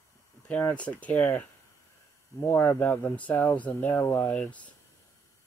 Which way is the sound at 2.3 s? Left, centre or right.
Left.